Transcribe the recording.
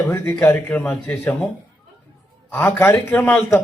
అభివృద్ధి కార్యక్రమాలు చేశాము. ఆ కార్యక్రమాలు తప్ప.